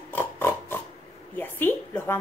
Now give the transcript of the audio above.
Y así los vamos.